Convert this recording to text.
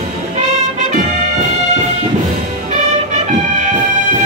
(no speech)